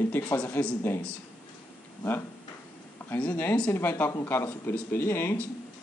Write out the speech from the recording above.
Ele tem que fazer residência, né? A residência ele vai estar com um cara super experiente.